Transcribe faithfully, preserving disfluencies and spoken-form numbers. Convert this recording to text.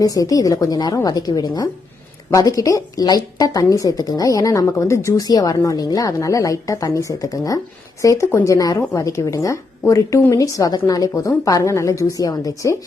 சேர்த்து இதில் கொஞ்சம் நேரம் வதக்கி விடுங்க. வதக்கிட்டு லைட்டாக தண்ணி சேர்த்துக்குங்க. ஏன்னா நமக்கு வந்து ஜூஸியாக வரணும் இல்லைங்களா, அதனால லைட்டாக தண்ணி சேர்த்துக்குங்க. சேர்த்து கொஞ்ச நேரம் வதக்கி விடுங்க. ஒரு டூ மினிட்ஸ் வதக்குனாலே போதும். பாருங்க, நல்லா ஜூஸியாக வந்துச்சு.